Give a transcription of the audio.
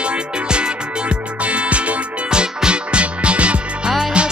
I have.